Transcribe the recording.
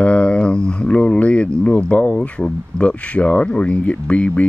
Little lead, little balls for buckshot, or you can get BB.